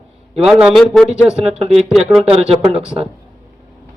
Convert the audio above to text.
ఇవాళ నా మీద పోటీ చేస్తున్నటువంటి వ్యక్తి ఎక్కడుంటారో చెప్పండి ఒకసారి.